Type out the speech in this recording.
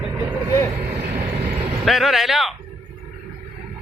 ได้เท่าไหร่แล้ว